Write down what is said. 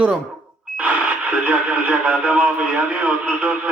Durum. Sıcak sıcak Adem abi yanıyor 34.